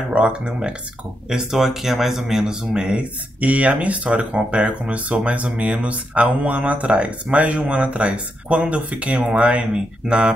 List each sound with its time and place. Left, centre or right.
0.1 s speech: right
1.3 s speech: centre
3.0 s speech: right